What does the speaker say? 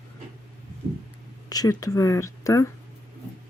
Четверта.